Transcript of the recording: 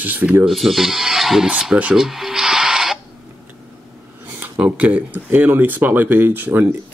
This video, it's nothing really special. Okay, and on the spotlight page, on